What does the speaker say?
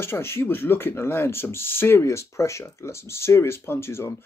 Round, she was looking to land some serious pressure, some serious punches on